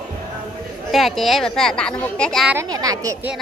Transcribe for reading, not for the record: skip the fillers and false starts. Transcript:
តែចេបើតែដាក់នៅមុខផ្ទះឆ្អាតនេះដាក់ចេ។